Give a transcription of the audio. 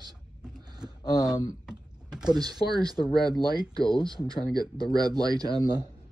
But as far as the red light goes, I'm trying to get the red light and the